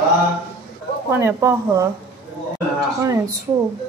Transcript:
放点薄荷，放点醋。